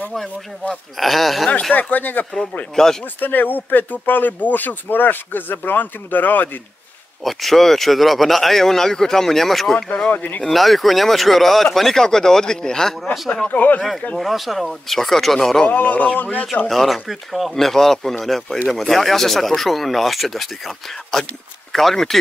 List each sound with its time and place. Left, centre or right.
0.9 s speech: centre
1.7 s speech: left
2.7 s speech: centre
3.2 s speech: left
7.2 s speech: centre
9.8 s speech: centre
10.4 s speech: centre
13.5 s speech: left
14.1 s speech: centre
15.7 s speech: left
16.6 s speech: centre